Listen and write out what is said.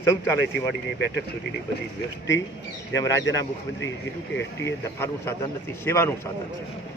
શૌચાલયથી મળીને બેઠક સુધીની બધી જ એસટી, જેમ રાજ્યના મુખ્યમંત્રીએ કીધું કે એસટી એ નફાનું સાધન નથી, સેવાનું સાધન છે.